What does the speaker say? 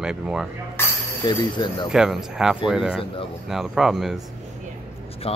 Maybe more. KB's hitting double. Kevin's halfway there. KB's hitting double. Now the problem is,